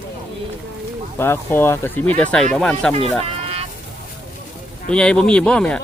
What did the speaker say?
ปลาคอก็สิมีแต่ใส่ประมาณซ้ำนี่ละ ตัวใหญ่บ่มีบ่แม่